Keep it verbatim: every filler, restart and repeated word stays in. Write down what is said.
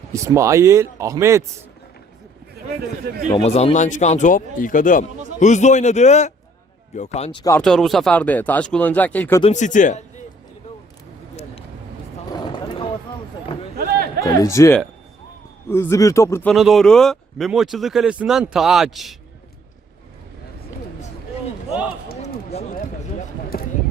İsmail, Ahmet. Ramazan'dan çıkan top İlkadım. Hızlı oynadı. Gökhan çıkartıyor bu sefer de. Taç kullanacak İlkadım City. Kaleci. Hızlı bir top Rıdvan'a doğru. Memo açıldı kalesinden taç.